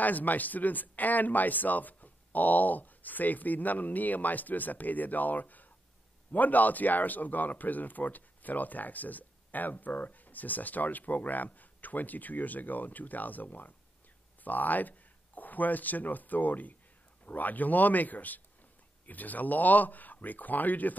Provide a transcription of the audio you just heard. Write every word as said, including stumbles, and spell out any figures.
My students and myself all safely. None of any of my students have paid their dollar, one dollar to the I R S or gone to prison for federal taxes ever since I started this program twenty-two years ago in two thousand one. Five, question authority. Write your lawmakers. If there's a law requiring you to